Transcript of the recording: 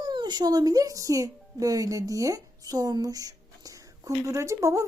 Olmuş olabilir ki böyle diye sormuş. Kunduracı baba.